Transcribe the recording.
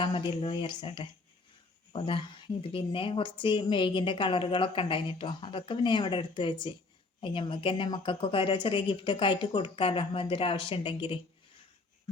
മതിയല്ലോ വിചാരിച്ചോട്ടെ. അപ്പോൾ അതാ ഇത് പിന്നെ കുറച്ച് മെഴുകിന്റെ കളറുകളൊക്കെ ഉണ്ടായിന് കേട്ടോ. അതൊക്കെ പിന്നെ ഞാൻ ഇവിടെ എടുത്ത് വെച്ച്. അത് ഞമ്മക്ക് തന്നെ മക്കൾക്കൊക്കെ ഓരോ ചെറിയ ഗിഫ്റ്റൊക്കെ ആയിട്ട് കൊടുക്കാമല്ലോ, എന്തൊരു ആവശ്യം ഉണ്ടെങ്കിൽ.